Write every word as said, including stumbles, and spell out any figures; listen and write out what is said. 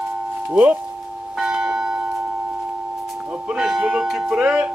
Hop. Après, je m'en occuperai.